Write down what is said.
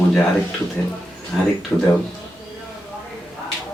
যে আরেকটু দেও, আরেকটু দাও।